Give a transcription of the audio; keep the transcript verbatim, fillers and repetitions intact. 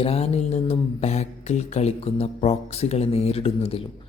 ഇറാനിൽ നിന്നും ബാക്കിൽ കളിക്കുന്ന പ്രോക്സികളെ നേരിടുന്നതിലും.